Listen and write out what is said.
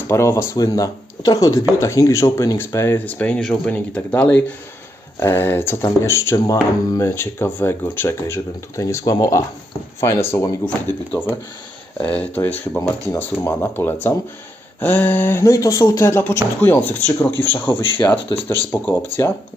Parowa, słynna. Trochę o debiutach, English Opening, Spanish Opening i tak dalej. Co tam jeszcze mam ciekawego? Czekaj, żebym tutaj nie skłamał. A, fajne są łamigłówki debiutowe. To jest chyba Martina Surmana, polecam. No i to są te dla początkujących. Trzy kroki w szachowy świat, to jest też spoko opcja.